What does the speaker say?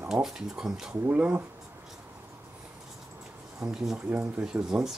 Auf die Controller. Haben die noch irgendwelche sonst?